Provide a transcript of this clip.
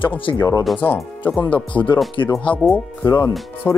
조금씩 열어둬서 조금 더 부드럽기도 하고 그런 소리.